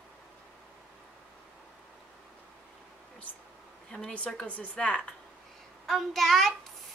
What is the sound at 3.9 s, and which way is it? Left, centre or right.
Speech, centre.